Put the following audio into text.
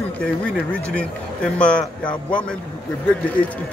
Yɛ win the region, yɛmaa yɛaboa ma NPP yɛ break the eight into.